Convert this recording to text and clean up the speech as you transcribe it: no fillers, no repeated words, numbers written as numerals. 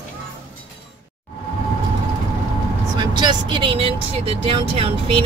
So I'm just getting into the downtown Phoenix.